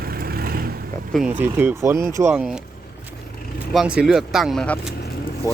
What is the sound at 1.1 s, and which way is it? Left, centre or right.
Speech, centre.